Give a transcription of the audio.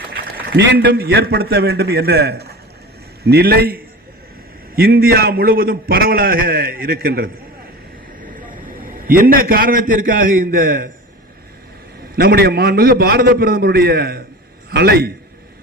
மீண்டும் ஏற்படுத்த வேண்டும் என்ற நிலை இந்தியா முழுவதும் பரவலாக இருக்கின்றது. என்ன காரணத்திற்காக இந்த நம்முடைய மாண்புமிகு பாரத பிரதமருடைய அலை?